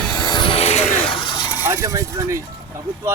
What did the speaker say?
సాధ్యమవుతుందని ప్రభుత్వాలు.